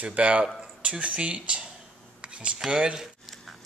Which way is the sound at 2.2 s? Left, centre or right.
Right.